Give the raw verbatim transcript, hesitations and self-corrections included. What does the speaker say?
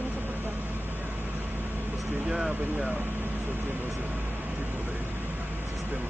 Pues que ya venía surgiendo ese tipo de sistema.